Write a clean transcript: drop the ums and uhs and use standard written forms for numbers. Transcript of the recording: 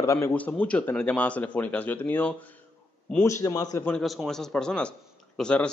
Verdad me gusta mucho tener llamadas telefónicas. Yo he tenido muchas llamadas telefónicas con esas personas. Los he